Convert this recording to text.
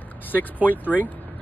6.3.